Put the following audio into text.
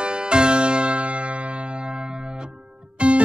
(no speech)